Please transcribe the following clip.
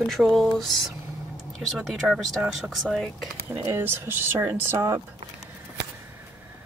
Controls. Here's what the driver's dash looks like, and it is push to start and stop.